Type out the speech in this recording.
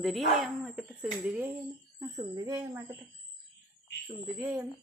സുന്ദരിയായെന്ന് നോക്കട്ടെ, സുന്ദരിയായെന്ന്, സുന്ദരിയായെന്ന് നോക്കട്ടെ, സുന്ദരിയായെന്ന്.